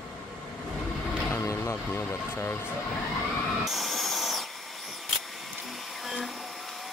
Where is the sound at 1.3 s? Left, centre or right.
Left.